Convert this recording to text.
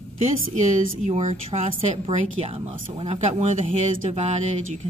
This is your tricep brachii muscle, and I've got one of the heads divided. You can